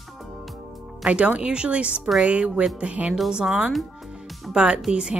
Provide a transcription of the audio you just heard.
I don't usually spray with the handles on, but these